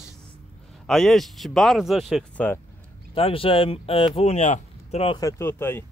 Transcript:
A jeść bardzo się chce. Także Ewunia trochę tutaj.